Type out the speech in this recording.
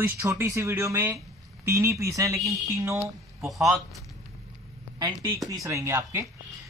इस छोटी सी वीडियो में तीन ही पीस हैं, लेकिन तीनों बहुत एंटीक पीस रहेंगे आपके।